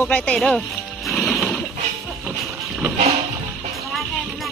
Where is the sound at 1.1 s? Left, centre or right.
Centre.